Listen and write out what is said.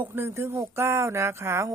61ถึง69 นะคะ